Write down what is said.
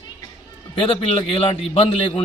పేద పిల్లలకు ఎలాంటి ఇబ్బంది లేకుండా.